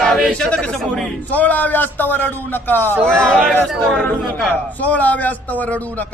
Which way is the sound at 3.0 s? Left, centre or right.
Centre.